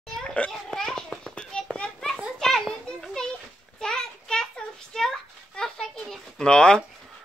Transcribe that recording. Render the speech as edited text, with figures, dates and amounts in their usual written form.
Ketvirtas keliantis, tai čia kas aukščiau, aš šokinėsiu. Nu.